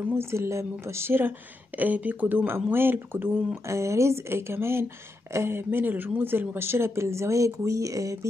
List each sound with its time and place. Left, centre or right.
0.2 s speech: right
1.8 s speech: right
3.6 s speech: right